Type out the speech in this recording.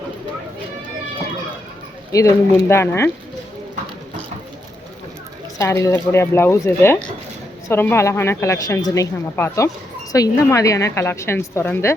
இது வந்து முந்தான சாரியில் இருக்கக்கூடிய ப்ளவுஸ் இது. ஸோ ரொம்ப அழகான கலெக்ஷன்ஸ் இன்றைக்கி நம்ம பார்த்தோம். ஸோ இந்த மாதிரியான கலெக்ஷன்ஸ் தொடர்ந்து.